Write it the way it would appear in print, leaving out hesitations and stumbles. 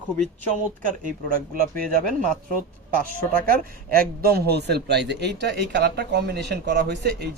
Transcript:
খুবই চমৎকার এই প্রোডাক্টগুলো পেয়ে যাবেন মাত্র 500 টাকার একদম হোলসেল প্রাইসে। এই কালারটা কম্বিনেশন করা হয়েছে এই।